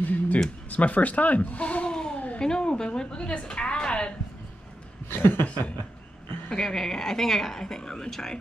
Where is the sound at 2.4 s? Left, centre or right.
Left.